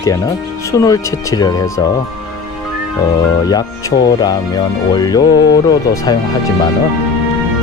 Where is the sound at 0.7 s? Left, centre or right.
Centre.